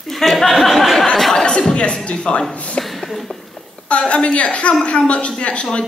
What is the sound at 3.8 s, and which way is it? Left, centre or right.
A woman's voice, left.